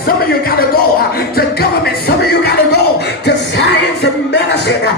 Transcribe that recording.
Some of you got to go to government. Some of you got to go to science and medicine.